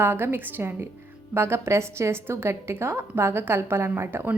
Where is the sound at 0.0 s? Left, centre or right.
Right.